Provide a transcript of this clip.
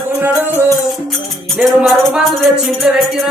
ఉన్నాడు. నేను మరో మందు తెచ్చి ఇంట్లో పెట్టిన.